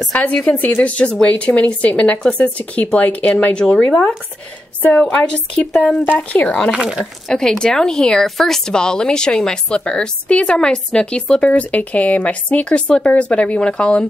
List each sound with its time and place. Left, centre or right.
0.1 s speech: left
5.1 s speech: left
6.7 s speech: centre
7.2 s a woman's voice: centre